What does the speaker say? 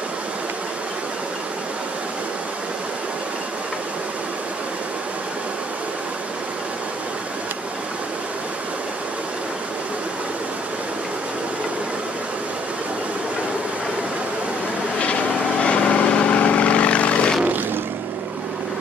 (no speech)